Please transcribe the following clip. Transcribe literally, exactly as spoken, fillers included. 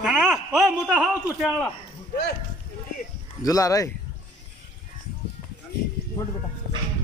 ओ मोटा हो तू ट्यांगला। झुला रे।